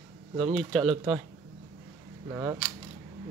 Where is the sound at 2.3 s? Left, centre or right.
Centre.